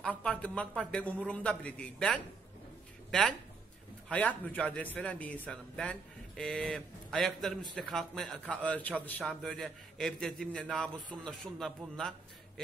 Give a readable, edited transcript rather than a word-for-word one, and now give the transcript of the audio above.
AK Parti, MAK Parti benim umurumda bile değil. Ben hayat mücadelesi veren bir insanım. Ben ayaklarım üstüne kalkmaya çalışan, böyle evdedimle, namusumla, şunla bunla.